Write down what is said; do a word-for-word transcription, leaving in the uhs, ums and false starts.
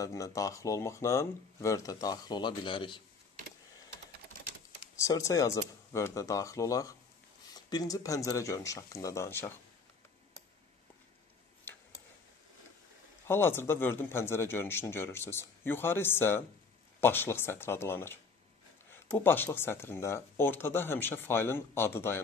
Sənədinə daxil olmaqla Word-ə daxil ola bilərik. Search-ə yazıb Word-ə daxil olaq. Birinci pəncərə görünüşü haqqında danışaq. Hal-hazırda Word-ün pəncərə görünüşünü görürsünüz. Yuxarı hissə başlıq sətri adlanır. Bu başlıq sətrində ortada həmişə faylın adı dayanacaq.